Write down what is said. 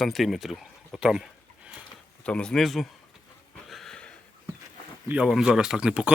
Сантиметрів. Отам знизу. Я вам зараз так не покажу.